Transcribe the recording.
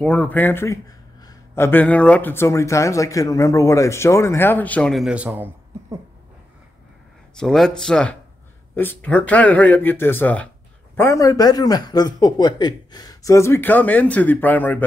Corner pantry. I've been interrupted so many times I couldn't remember what I've shown and haven't shown in this home. So let's try to hurry up and get this primary bedroom out of the way. So as we come into the primary